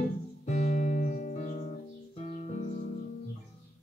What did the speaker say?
(no speech)